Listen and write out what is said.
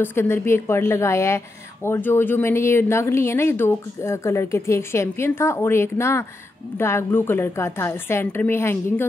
उसके अंदर भी एक पर्ल लगाया है। और जो जो मैंने ये नग लिए ना, ये दो कलर के थे, एक चैम्पियन था और एक ना dark blue colour का था। सेंटर में हैंगिंग।